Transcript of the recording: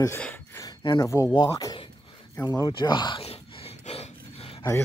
Interval walk and low jog. I